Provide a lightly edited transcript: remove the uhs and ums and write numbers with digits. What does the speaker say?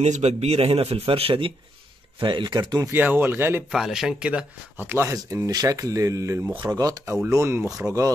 نسبة كبيرة هنا في الفرشة دي، فالكرتون فيها هو الغالب، فعلشان كده هتلاحظ ان شكل المخرجات أو لون مخرجات.